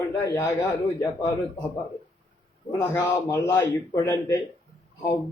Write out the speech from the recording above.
యాగాలు జపాలు తపాలు. పునః మళ్ళా ఇప్పుడంటే.